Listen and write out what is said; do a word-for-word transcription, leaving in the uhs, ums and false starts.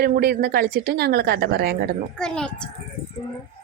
കൂടി ഇരുന്ന് കളിച്ചിട്ട് ഞങ്ങൾ കഥ പറയാൻ കിടന്നു. Good night.